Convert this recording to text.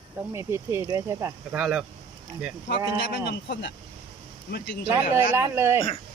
ต้องมีพิธีด้วยใช่ป่ะ กระทะแล้ว เนี่ย พ่อกินได้ไหมนมข้นอ่ะ มันกิน ราดเลยราดเลย